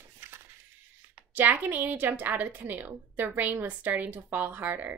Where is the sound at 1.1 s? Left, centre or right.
Right.